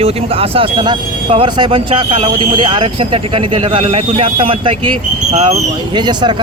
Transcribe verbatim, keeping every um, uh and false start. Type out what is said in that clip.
होती. मग असं असताना पवार साहेबांच्या कालावधीमध्ये आरक्षण त्या ठिकाणी देण्यात आलं नाही. तुम्ही आत्ता म्हणताय की अ, हे जे सरकार.